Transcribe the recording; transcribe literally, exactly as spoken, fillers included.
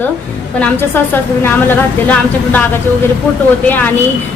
पण आमच्या सासू सासऱ्यांनी आम्हाला घातलेलं. आमच्याकडे डागाचे वगैरे फोटो होते आणि.